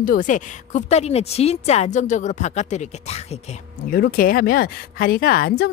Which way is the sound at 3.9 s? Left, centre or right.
Left.